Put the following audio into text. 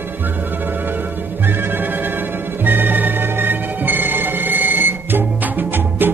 (no speech)